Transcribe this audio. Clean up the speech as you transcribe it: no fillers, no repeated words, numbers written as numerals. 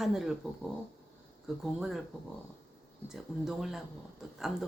하늘을 보고 그 공원을 보고 이제 운동을 하고 또 땀도.